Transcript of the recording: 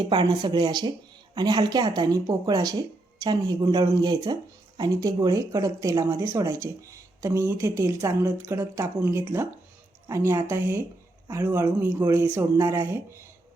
पानं सगळे असे आणि हलक्या हाताने पोकळ असे छान हे गुंडाळून घ्यायचं आणि ते गोळे कडक तेलामध्ये सोडायचे. तर मी इथे तेल चांगलं कडक तापून घेतलं आणि आता हे हळूहळू मी गोळे सोडणार आहे.